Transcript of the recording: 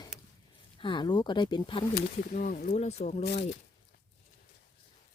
5 โลก็ได้เป็นพันเป็นพี่น้องโลละ200